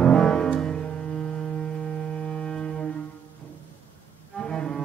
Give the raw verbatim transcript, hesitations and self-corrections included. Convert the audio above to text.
(no speech)